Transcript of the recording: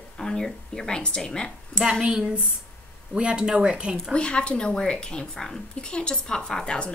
On your bank statement. That means we have to know where it came from. We have to know where it came from. You can't just pop $5,000.